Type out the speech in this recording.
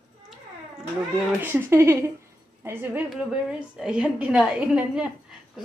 Blueberries. Ay, sabi, blueberries. Ayan, kinain na niya.